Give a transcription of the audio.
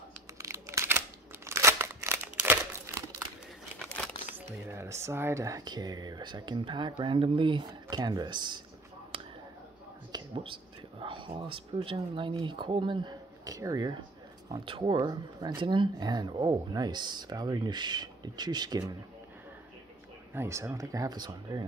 Let's lay that aside. Okay, second pack randomly. Canvas. Okay, whoops. Taylor Hall, Spurgeon, Liney, Coleman, Carrier, on tour, Rantanen, and oh, nice, Valerie Nichushkin. Nice, I don't think I have this one. Very nice.